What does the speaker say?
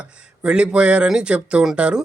వెళ్ళిపోయారని చెప్తూ ఉంటారు.